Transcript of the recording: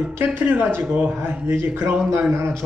깨트려 가지고 여기 그라운드 라인 하나.